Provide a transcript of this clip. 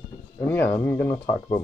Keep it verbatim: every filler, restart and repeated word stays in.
And yeah, I'm gonna talk about